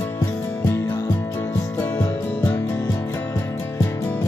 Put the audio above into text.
Me, I'm just the lucky kind.